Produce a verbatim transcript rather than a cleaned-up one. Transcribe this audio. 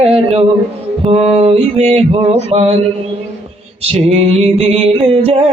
হই মেহমান, সেই দিন।